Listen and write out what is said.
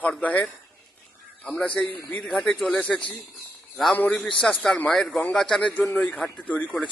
খড়দহের আমরা সেই বীরঘাটে চলে এসেছি। রামহরি বিশ্বাস তার মায়ের গঙ্গা চানের জন্য এই ঘাটটি তৈরি করেছে।